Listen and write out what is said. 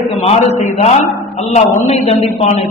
மாறு செய்தால் அல்லாஹ் உன்னை தண்டிப்பானே.